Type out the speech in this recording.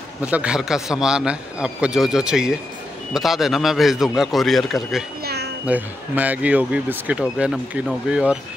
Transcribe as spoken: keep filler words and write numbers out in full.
मतलब घर का सामान है, आपको जो जो चाहिए बता देना, मैं भेज दूंगा कोरियर करके। देखो मैगी होगी, बिस्किट हो गए, नमकीन हो गई और।